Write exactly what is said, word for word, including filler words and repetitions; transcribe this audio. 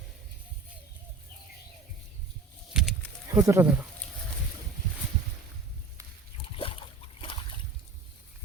হুজুরটা ধরো।